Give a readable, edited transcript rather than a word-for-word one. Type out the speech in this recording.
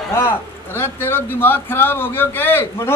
हाँ। अरे तेरो दिमाग खराब हो गयो के?